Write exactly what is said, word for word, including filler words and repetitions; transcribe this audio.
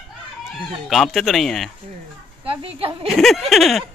कांपते तो नहीं है? कभी कभी।